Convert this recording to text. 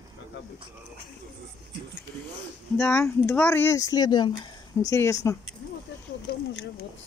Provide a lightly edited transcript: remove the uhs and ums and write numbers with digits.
Как обычно. Да, дворы исследуем. Интересно. Ну, вот этот дом уже вот.